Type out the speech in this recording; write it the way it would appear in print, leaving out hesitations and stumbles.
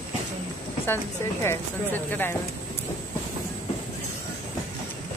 Sunset है, sunset का time है।